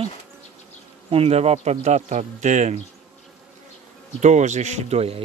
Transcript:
Undeva pe data de 22.